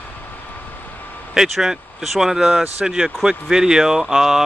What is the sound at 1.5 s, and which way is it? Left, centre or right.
Speech, centre.